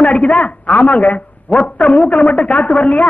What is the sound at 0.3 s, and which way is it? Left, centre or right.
A man's voice, left.